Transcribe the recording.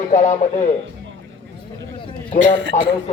काळामध्ये किरण अनुसे.